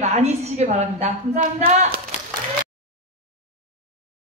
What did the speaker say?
많이 주시길 바랍니다. 감사합니다.